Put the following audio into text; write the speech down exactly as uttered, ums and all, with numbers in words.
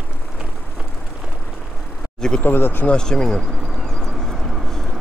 Będzie gotowe za trzynaście minut.